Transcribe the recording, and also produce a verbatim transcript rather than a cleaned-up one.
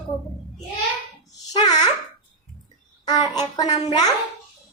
সাত। আর এখন আমরা।